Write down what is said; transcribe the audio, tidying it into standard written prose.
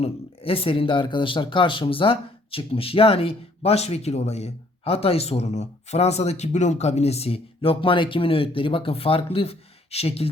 Eserinde arkadaşlar karşımıza çıkmış. Yani başvekil olayı, Hatay sorunu, Fransa'daki Blum kabinesi, Lokman Hekim'in öğütleri, bakın farklı şekilde.